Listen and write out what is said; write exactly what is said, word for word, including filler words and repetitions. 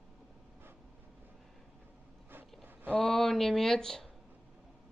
O, Niemiec.